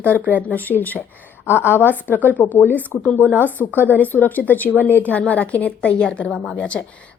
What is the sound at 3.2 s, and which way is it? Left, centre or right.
Speech, right.